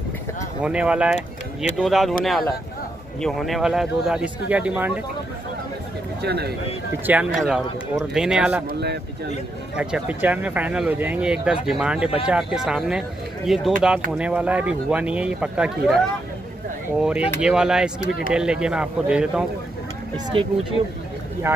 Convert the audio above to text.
होने वाला है। ये दो दांत होने वाला है, ये होने वाला है दो दांत। इसकी क्या डिमांड है? 95,000 रुपये। और देने वाला? अच्छा, 95 फाइनल हो जाएंगे। 1.10 डिमांड है। बच्चा आपके सामने, ये दो दांत होने वाला है, अभी हुआ नहीं है, ये पक्का खीरा है। और एक ये वाला है, इसकी भी डिटेल लेके मैं आपको दे देता हूँ। इसके पूछिए।